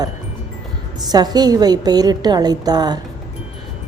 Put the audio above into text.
சகேயுவை பெயரிட்டு அழைத்தார்.